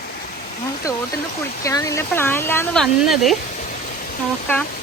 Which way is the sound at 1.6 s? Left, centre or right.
Centre.